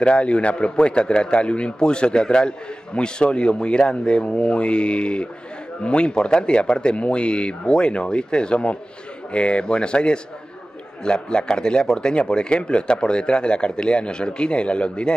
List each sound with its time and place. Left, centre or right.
0.0 s speech: left